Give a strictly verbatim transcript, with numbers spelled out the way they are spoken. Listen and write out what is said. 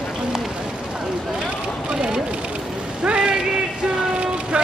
생일 축하.